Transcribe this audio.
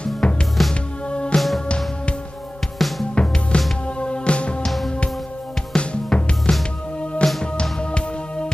(no speech)